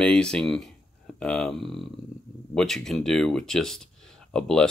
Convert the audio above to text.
Amazing what you can do with just a blessed.